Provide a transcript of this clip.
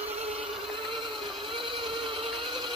(no speech)